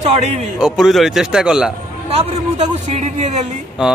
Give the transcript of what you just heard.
ଚଢିବି। ଉପରକୁ ଚଢି ଚେଷ୍ଟା କଲା। ତାପରେ ମୁଁ ତାକୁ ସିଢି ଟିକେ ଦେଲି।